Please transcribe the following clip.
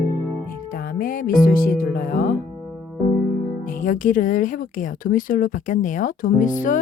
네, 그 다음에 미솔 시 눌러요. 네, 여기를 해볼게요. 도미솔로 바뀌었네요. 도미솔.